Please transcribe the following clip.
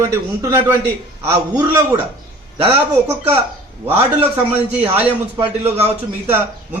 ఉంటున్నటువంటి ఆ ఊర్లో కూడా దాదాపు ఒక్కొక్క వార్డులకు సంబంధించి హాలియా మున్సిపాలిటీలో కావచ్చు, మిగతా.